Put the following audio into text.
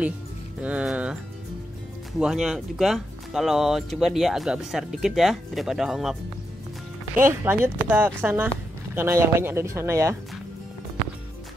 Nah, buahnya juga kalau coba dia agak besar dikit ya daripada hongok. Oke, lanjut kita ke sana karena yang lainnya ada di sana ya.